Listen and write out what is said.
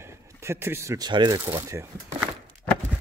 테트리스를 잘해야 될 것 같아요.